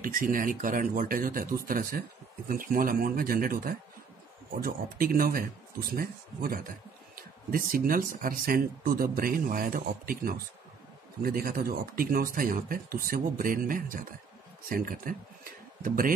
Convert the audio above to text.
Signal यानी current voltage होता है, तो उस तरह से एकदम स्मॉल अमाउंट में जनरेट होता है और जो ऑप्टिक नर्व है तो उसमें वो जाता है। This signals are sent to the brain via the optic nerves. हमने देखा था जो ऑप्टिक नर्व्स था यहाँ पे, तो उससे वो ब्रेन में जाता है, सेंड करते हैं। The brain.